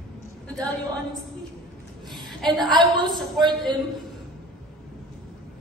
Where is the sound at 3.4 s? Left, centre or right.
Centre.